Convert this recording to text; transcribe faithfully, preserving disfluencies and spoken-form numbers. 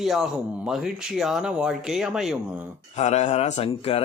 ஆகும். மகிழ்ச்சியான வாழ்க்கை அமையும். ஹரஹர சங்கர.